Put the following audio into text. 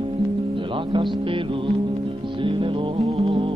De la castelul zilelor.